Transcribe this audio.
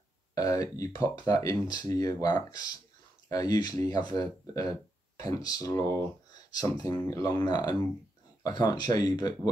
You pop that into your wax. Usually you have a pencil or something along that, and I can't show you, but